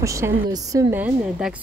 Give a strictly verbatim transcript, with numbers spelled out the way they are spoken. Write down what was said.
Prochaine semaine.